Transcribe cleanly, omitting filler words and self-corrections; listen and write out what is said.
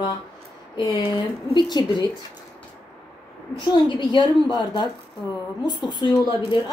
Bir kibrit. Şunun gibi yarım bardak musluk suyu olabilir.